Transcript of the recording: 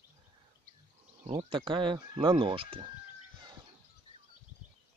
Вот такая на ножке.